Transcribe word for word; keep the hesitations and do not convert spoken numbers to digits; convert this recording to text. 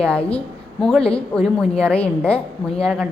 ആയി. മുകളിൽ ഒരു മുനിയറയുണ്ട്. മുനിയറ കണ്ടോ?